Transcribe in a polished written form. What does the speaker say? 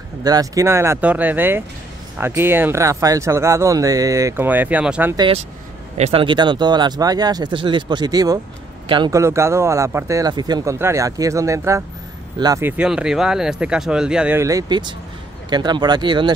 De la esquina de la Torre D, aquí en Rafael Salgado, donde, como decíamos antes, están quitando todas las vallas. Este es el dispositivo que han colocado a la parte de la afición contraria. Aquí es donde entra la afición rival, en este caso el día de hoy Leipzig, que entran por aquí, donde